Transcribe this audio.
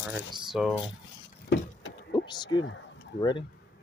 Alright, so, oops, excuse me. You ready?